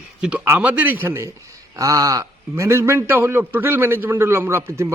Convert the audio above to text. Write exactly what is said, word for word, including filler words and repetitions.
কিন্তু আমাদের এখানে ম্যানেজমেন্টটা হলো, টোটাল ম্যানেজমেন্ট হলো আমরা প্রীতিম।